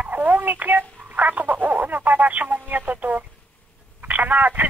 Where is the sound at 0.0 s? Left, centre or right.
Right.